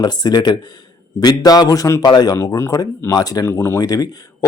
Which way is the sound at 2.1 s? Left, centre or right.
Left.